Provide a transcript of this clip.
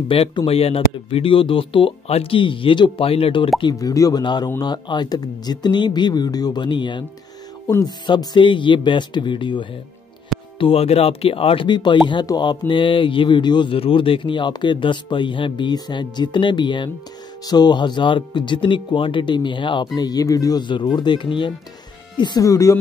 Back to my another video. दोस्तों आज की ये जो पाई नेटवर्क की वीडियो बना रहा हूँ ना, आज तक जितनी भी वीडियो बनी है उन सबसे ये बेस्ट वीडियो है। तो अगर आपके 8 भी पाई हैं तो आपने ये वीडियो ज़रूर देखनी है। आपके 10 पाई हैं, 20 हैं, जितने भी हैं, 100, 1000, जितनी क्वांटिटी में है, आपने ये वीडियो ज़रूर देखनी है। इस वीडियो में।